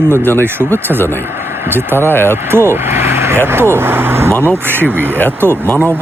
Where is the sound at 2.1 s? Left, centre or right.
Left.